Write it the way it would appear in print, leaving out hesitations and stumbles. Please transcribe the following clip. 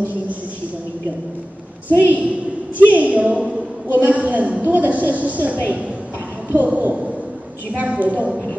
心是其中一个。所以借由我们很多的设施设备，把它透过举办活动，把它。